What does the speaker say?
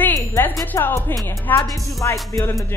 See, let's get your opinion. How did you like building the gym?